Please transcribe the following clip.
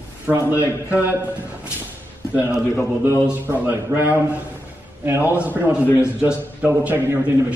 Front leg cut. Then I'll do a couple of those, front leg round. And all this is pretty much doing is just double checking everything to make